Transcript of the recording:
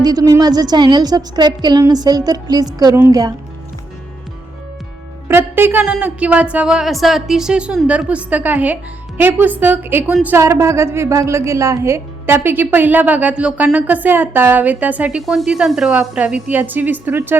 आधी तुम्ही माझं चॅनल सबस्क्राईब केलं नसेल तर प्लीज करून घ्या. प्रत्येकानं नक्की वाचावं असं अतिशय सुंदर पुस्तक आहे. हे पुस्तक एकूण चार भागात विभागलं गेलं आहे. त्यापैकी पहिल्या भागात लोकांना कसे हाताळावे, त्यासाठी कोणती तंत्र वापरावीत याची विस्तृत.